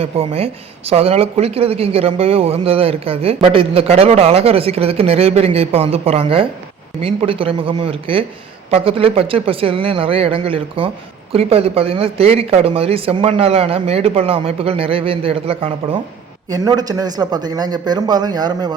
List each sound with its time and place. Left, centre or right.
0.0 s speech: right